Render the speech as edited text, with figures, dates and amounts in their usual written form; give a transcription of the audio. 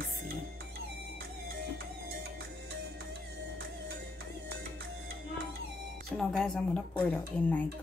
See. So now guys, I'm gonna pour it out in my